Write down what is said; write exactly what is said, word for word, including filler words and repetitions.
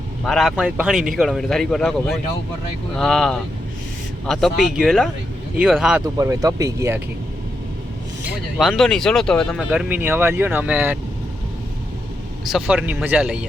મારા આંખમાં પાણી નીકળવા માંડ્યું. તારી પર રાખો ભાઈ. મોઢા ઉપર રાખ્યું. હા હા, તપી ગયો એલા. ઈ હાથ ઉપર ભાઈ તપી ગયા આખી. વાંધો નહીં, ચલો તો હવે તમે ગરમીની હવા લ્યો ને અમે સફરની મજા લઈએ.